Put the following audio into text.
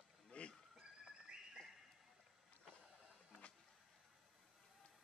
នេះ។